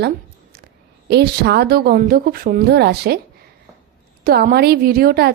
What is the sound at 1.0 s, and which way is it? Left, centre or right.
A woman's voice, right.